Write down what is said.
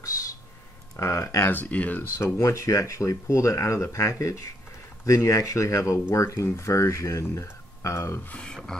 As is. So once you actually pull that out of the package, then you actually have a working version of